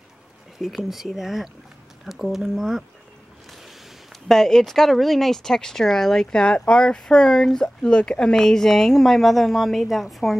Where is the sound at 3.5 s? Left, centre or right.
Centre.